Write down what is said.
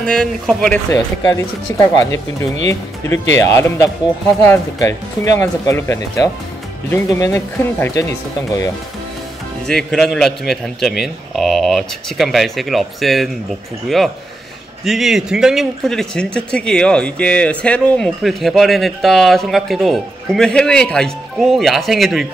커버를 했어요. 색깔이 칙칙하고 안 예쁜 종이 이렇게 아름답고 화사한 색깔, 투명한 색깔로 변했죠. 이 정도면은 큰 발전이 있었던 거예요. 이제 그라눌라툼의 단점인 칙칙한 발색을 없앤 morph고요. 이게 등각류 morph들이 진짜 특이해요. 이게 새로운 morph를 개발해냈다 생각해도 보면 해외에 다 있고 야생에도 있고.